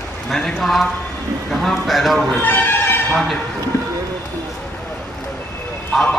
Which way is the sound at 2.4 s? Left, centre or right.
Left.